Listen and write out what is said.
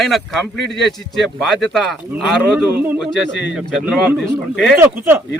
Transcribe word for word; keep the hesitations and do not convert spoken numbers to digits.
ఆయన కంప్లీట్ చేసి ఇచ్చే బాధ్యత ఆ రోజు వచ్చేసి చంద్రబాబు తీసుకుంటే.